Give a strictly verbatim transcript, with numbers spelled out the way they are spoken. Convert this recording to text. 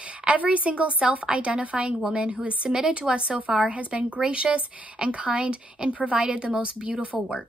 Every single self-identifying woman who has submitted to us so far has been gracious and kind and provided the most beautiful work.